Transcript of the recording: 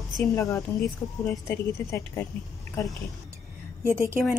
सीम लगा दूंगी इसको पूरा इस तरीके से सेट करके। ये देखिए मैंने।